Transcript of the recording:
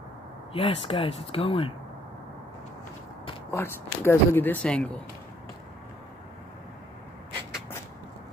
Yes, guys, it's going. Watch, guys, look at this angle.